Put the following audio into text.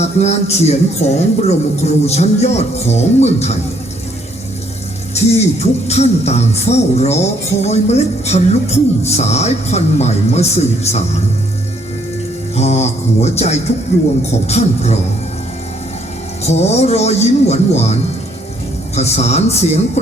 ากงานเขียนของบรมครูชั้นยอดของเมืองไทย ที่ทุกท่านต่างเฝ้ารอคอยเมล็ดพันธุ์ลูกทุ่งสายพันธุ์ใหม่มาสืบสาน หากหัวใจทุกดวงของท่านพร้อม ขอรอยยิ้มหวานๆ ผสานเสียง